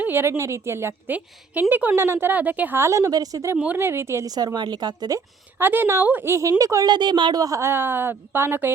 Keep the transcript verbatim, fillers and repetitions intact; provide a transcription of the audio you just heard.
ಎರಡನೇ ರೀತಿಯಲ್ಲಿ ಆಗ್ತದೆ. ಹಿಂಡಿಕೊಂಡ ನಂತರ ಅದಕ್ಕೆ ಹಾಲನ್ನು ಬೆರೆಸಿದರೆ ಮೂರನೇ ರೀತಿಯಲ್ಲಿ ಸರ್ವ್ ಮಾಡಲಿಕ್ಕಾಗ್ತದೆ. ಅದೇ ನಾವು ಈ ಹಿಂಡಿಕೊಳ್ಳದೆ ಮಾಡುವ ಪಾನಕ.